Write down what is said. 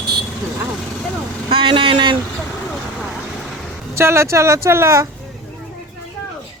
হ্যাঁ, নাই নাই, চলো চলো চলো।